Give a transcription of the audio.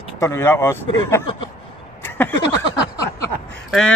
Don't know who that was.